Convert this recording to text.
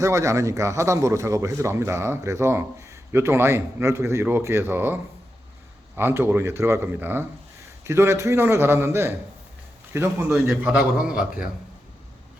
사용하지 않으니까 하단부로 작업을 해주려 합니다. 그래서 이쪽 라인을 통해서 이렇게 해서 안쪽으로 이제 들어갈 겁니다. 기존에 two-in-one을 달았는데 기존 분도 이제 바닥으로 한 것 같아요.